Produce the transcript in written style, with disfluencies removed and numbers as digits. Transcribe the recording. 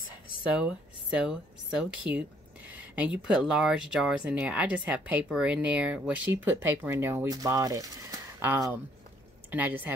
So, so, so cute. And you put large jars in there. I just have paper in there. Well, she put paper in there when we bought it. And I just have